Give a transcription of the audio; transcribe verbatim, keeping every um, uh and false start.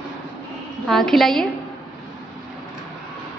हाँ, खिलाइए।